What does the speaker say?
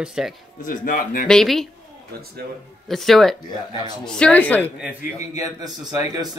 Stick. This is not next. Maybe. Let's do it. Let's do it. Yeah, absolutely. Seriously. Hey, if you can get this to Psychostick.